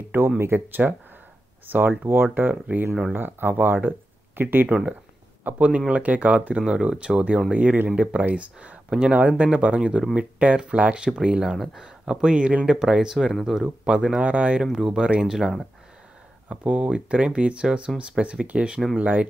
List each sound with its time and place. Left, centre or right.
0.4 s speech: right
4.6 s speech: right
6.6 s speech: centre
7.5 s speech: right
11.4 s speech: centre
11.8 s speech: centre
14.1 s speech: right
14.6 s speech: centre
16.4 s speech: right
18.9 s speech: right